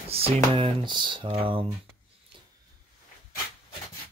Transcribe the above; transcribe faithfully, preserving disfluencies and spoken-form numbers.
Siemens, um,